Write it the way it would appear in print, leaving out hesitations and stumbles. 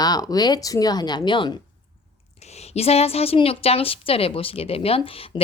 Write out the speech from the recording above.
왜 중요하냐면 이사야 46장 10절에 보시게 되면.